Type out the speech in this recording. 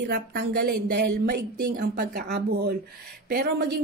Hirap tanggalin dahil maigting ang pagkakabuhol. Pero maging